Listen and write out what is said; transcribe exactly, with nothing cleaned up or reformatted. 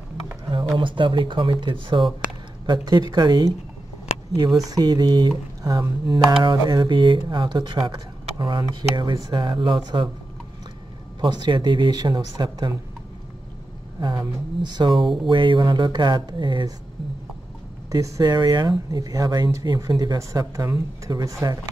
Uh, almost doubly committed. So, but typically you will see the um, narrowed L V outer tract around here with uh, lots of posterior deviation of septum. Um, so where you wanna look at is this area if you have an infundibular septum to resect.